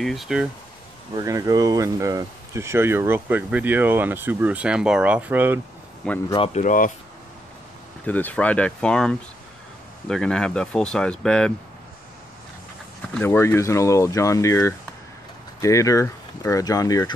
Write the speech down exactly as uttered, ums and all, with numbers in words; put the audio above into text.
Easter. We're gonna go and uh, just show you a real quick video on a Subaru Sambar off-road. Went and dropped it off to this Frydek Farms. They're gonna have that full-size bed. Then we're using a little John Deere Gator or a John Deere